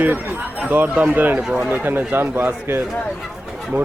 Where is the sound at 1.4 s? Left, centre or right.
Centre.